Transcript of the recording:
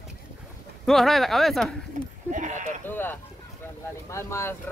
Tú agarras la cabeza. La tortuga, el animal más